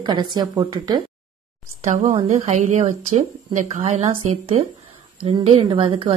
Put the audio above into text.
கடைசியாக போட்டுட்டு ஸ்டவ்வை வந்து ஹைலியாக வச்சு இந்த காயெல்லாம் சேர்த்து ரெண்டே ரெண்டு வதக்கு.